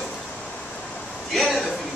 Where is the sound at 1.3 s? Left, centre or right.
Centre.